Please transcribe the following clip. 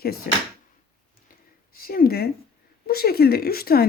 Kesiyorum. Şimdi bu şekilde 3 tane.